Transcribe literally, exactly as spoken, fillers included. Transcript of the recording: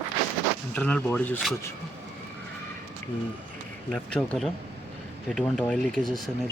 Internal body చూసుకోవచ్చు. Left choker, ఎటువంటి oil leakages అనేది.